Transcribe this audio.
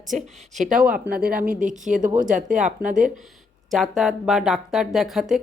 সেটাও আপনাদের আমি দেখিয়ে দেবো, যাতে আপনাদের যাতায়াত বা ডাক্তার দেখাতে।